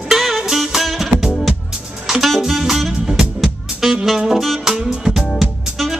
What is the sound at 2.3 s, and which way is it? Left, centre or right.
Saxophone, centre.